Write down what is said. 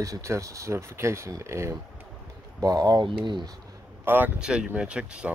Test certification, and by all means, all I can tell you, man, check this out.